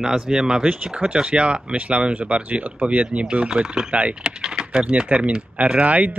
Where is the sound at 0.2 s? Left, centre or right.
Centre.